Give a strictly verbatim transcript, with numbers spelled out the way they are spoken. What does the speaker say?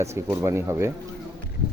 আজকে কোরবানি হবে।